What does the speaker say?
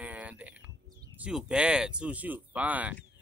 Man, damn. She was bad too. She was fine.